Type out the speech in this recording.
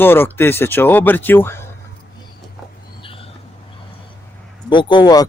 40 тисяч обертів. Бокова.